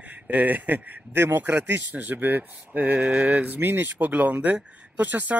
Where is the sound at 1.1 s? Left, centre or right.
Right.